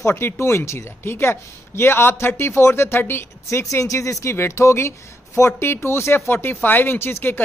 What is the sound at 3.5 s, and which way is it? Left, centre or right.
A woman's voice, left.